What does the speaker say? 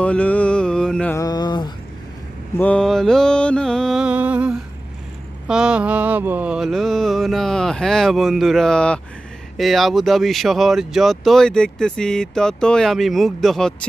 বলো না, বলো না, আহা বলো না। হ্যাঁ বন্ধুরা, এই আবুধাবি শহর যতই দেখতেছি ততই আমি মুগ্ধ হচ্ছি।